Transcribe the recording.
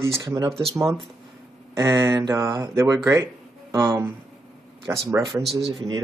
These coming up this month, and they were great. Got some references if you need.